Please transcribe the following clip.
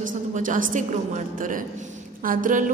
ತುಂಬ ಜಾಸ್ತಿ ಗ್ರೋ ಮಾಡ್ತಾರೆ. ಅದರಲ್ಲೂ.